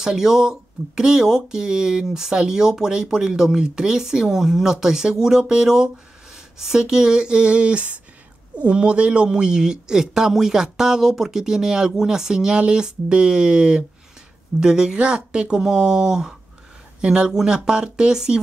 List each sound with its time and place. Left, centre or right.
0.0 s speech: centre